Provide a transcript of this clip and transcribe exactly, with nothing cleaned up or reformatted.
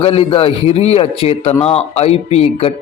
ಅಗಲಿದ ಹಿರಿಯ ಚೇತನ ಐಪಿ.